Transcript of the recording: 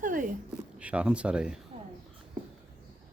Sarayı. Şahın sarayı.